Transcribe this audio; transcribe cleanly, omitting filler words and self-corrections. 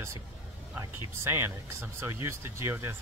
I keep saying it because I'm so used to geodesic.